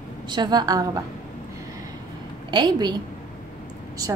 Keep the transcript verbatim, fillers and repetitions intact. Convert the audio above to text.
שווה ארבע. A B.